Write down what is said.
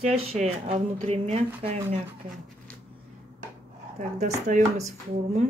Хрустящая, а внутри мягкая-мягкая. Так, достаем из формы.